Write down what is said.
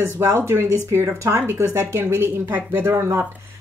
As well during this period of time, because that can really impact whether or not